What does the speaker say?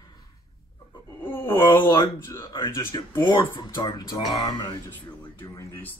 Well, I just get bored from time to time, and I just feel like doing these